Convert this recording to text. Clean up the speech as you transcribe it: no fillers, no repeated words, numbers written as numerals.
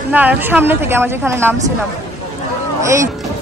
না, সামনে থেকে আমরা যেখানে নামছিলাম। এই।